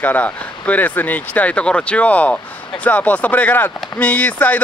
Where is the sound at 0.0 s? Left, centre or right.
Centre.